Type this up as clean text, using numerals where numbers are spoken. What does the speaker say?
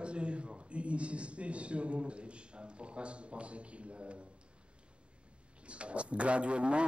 Insister sur Pourquoi est-ce que vous pensez qu'il sera Graduellement.